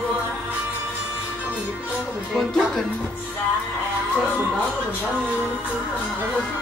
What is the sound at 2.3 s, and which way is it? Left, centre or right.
Speech, centre.